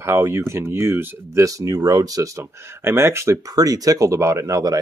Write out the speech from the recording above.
How you can use this Nuroad system. I'm actually pretty tickled about it now that I